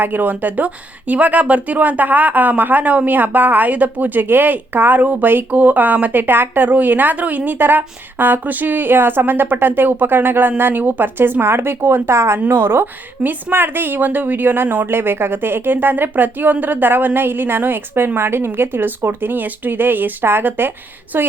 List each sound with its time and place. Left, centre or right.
0.0 s speech: right